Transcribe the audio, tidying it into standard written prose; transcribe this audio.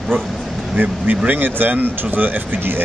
We bring it then to the FPGA.